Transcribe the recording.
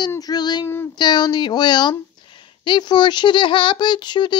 Drilling down the oil. Therefore, should it happen to the